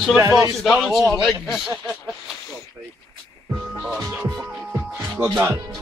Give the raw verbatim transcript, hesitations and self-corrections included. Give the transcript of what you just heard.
It's gonna force it down into his legs. Good man.